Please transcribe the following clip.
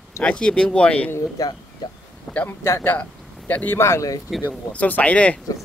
อาชีพเลี้ยงวัวนี่ จะดีมากเลยอาชีพเลี้ยงวัว สดใสเลย สดใ